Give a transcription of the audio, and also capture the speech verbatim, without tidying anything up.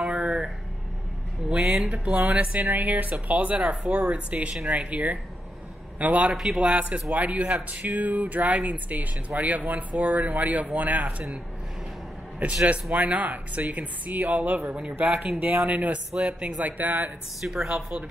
Hour wind blowing us in right here. So Paul's at our forward station right here. And a lot of people ask us, why do you have two driving stations? Why do you have one forward and why do you have one aft? And it's just, why not? So you can see all over. When you're backing down into a slip, things like that, it's super helpful to